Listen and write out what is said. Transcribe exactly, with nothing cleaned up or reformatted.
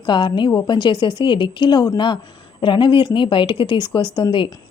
కార్ని ఓపెన్ చేసేసి డిక్కీలో ఉన్న రణవీర్ని బయటికి తీసుకొస్తుంది.